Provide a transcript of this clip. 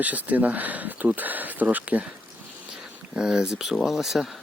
Частина тут трошки зіпсувалася.